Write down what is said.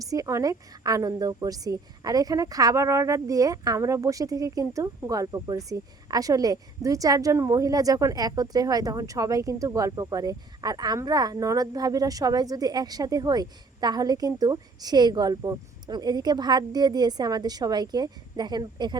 অনেক আনন্দও করছি। আর এখানে খাবার অর্ডার দিয়ে আমরা বসে থেকে কিন্তু গল্প করছি। আসলে দুই চারজন মহিলা যখন একত্রে হয় তখন সবাই কিন্তু গল্প করে, আর আমরা ননদ ভাবিরা সবাই যদি একসাথে হই তাহলে কিন্তু সেই গল্প। এদিকে ভাত দিয়ে দিয়েছে আমাদের সবাইকে, দেখেন এখানে।